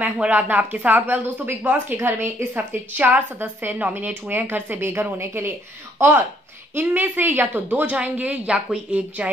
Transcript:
मैं हूं आराधना आपके साथ। वेल दोस्तों, बिग बॉस के घर में इस हफ्ते 4 सदस्य नॉमिनेट हुए हैं घर से बेघर होने के लिए और इनमें से या तो 2 जाएंगे या कोई एक जाएगा।